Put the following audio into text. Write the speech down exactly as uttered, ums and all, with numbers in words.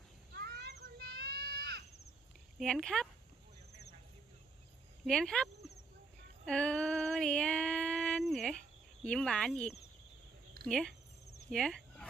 เหรียญครับ เหรียญครับ เออเหรียญเนี่ยยิ้มหวานอีก เนี่ย เนี่ย